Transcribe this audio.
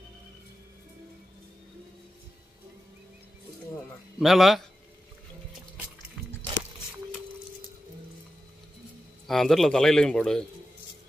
மேலே அந்த இடத்துல தலையிலையும் போடு.